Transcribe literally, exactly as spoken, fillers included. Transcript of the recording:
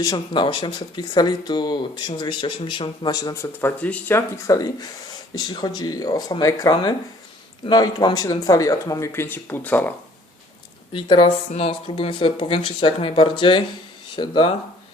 Na osiemset pikseli, tu tysiąc dwieście osiemdziesiąt na siedemset dwadzieścia pikseli, jeśli chodzi o same ekrany. No i tu mamy siedem cali, a tu mamy pięć i pół cala. I teraz no, spróbujmy sobie powiększyć jak najbardziej się da.